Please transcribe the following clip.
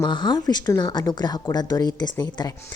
ಮಹಾವಿಷ್ಣುನ ಅನುಗ್ರಹ ಕೂಡ ದೊರೆಯುತ್ತೆ ಸ್ನೇಹಿತರೆ.